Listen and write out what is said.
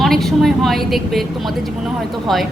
অনেক সময় হয়, দেখবে তোমাদের জীবনে হয়তো হয়।